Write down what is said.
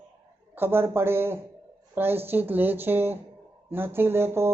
ખબર પડે પ્રાયશ્ચિત લે છે, નથી લેતો.